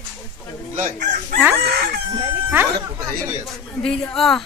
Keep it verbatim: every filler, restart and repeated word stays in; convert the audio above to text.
হা হা, ভিডিঅ' অঁ।